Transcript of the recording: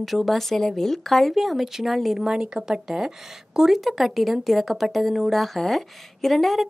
ரூபாய் செலவில் கல்வி அமைச்சினால் நிர்மாணிக்கப்பட்ட குறித்த கட்டிடம் திறக்கப்பட்டதனூடாக 2000.